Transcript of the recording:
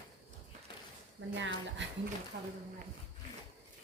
มันยาวละเดี๋ยวเข้าไปเบิ่งใหม่